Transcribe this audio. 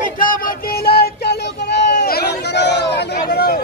મીઠા લાઈટ ચાલુ કરો.